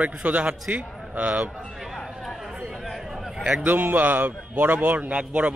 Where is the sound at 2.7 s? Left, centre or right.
Centre.